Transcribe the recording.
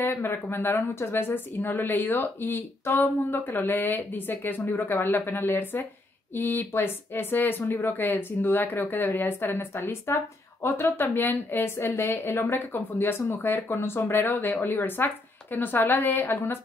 Me recomendaron muchas veces y no lo he leído, y todo el mundo que lo lee dice que es un libro que vale la pena leerse, y pues ese es un libro que sin duda creo que debería estar en esta lista. Otro también es el de El hombre que confundió a su mujer con un sombrero de Oliver Sacks, que nos habla de algunas